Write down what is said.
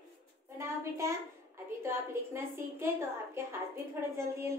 बनाओ बेटा। अभी तो आप लिखना सीख गए तो आपके हाथ भी थोड़ा जल्दी।